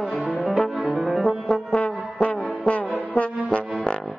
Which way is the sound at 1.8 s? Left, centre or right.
Left.